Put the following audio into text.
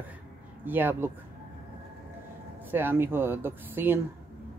Яблук. Це амігодоксин.